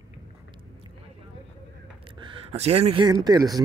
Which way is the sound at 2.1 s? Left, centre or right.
Right.